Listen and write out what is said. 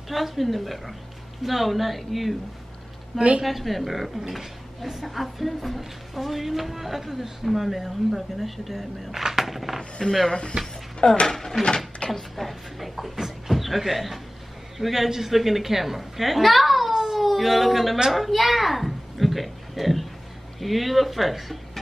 Pass me the mirror. No, not you. Me? Pass me the mirror, please. Oh, you know what? I thought this was my mail. I'm bugging. That's your dad mail. The mirror. Oh, yeah. Comes back for that quick second. Okay. We gotta just look in the camera, okay? No! You wanna look in the mirror? Yeah. Okay, yeah. You look first.